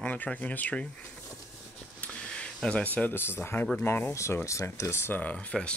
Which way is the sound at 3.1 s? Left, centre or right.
Left.